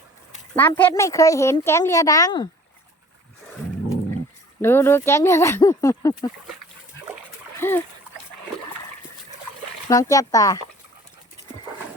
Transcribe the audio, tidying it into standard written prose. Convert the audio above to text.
น้ำเพชรไม่เคยเห็นแก๊งเลียดัง ดูดูแก๊งเลียดัง น้องแก้วตา